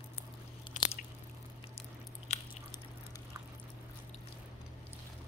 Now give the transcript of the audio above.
(no speech)